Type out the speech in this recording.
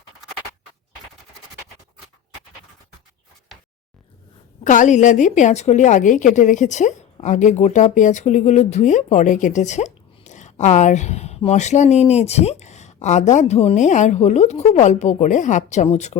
কাল ইলাদি পেঁয়াজকলি আগেই কেটে রেখেছে, আগে গোটা পেঁয়াজকলিগুলো ধুয়ে পরে কেটেছে। আর মশলা নিয়ে নিয়েছি আদা, ধনে আর হলুদ খুব অল্প করে হাফ চামচ করে।